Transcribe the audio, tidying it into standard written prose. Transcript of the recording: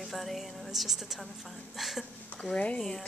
Everybody, and it was just a ton of fun. Great. Yeah.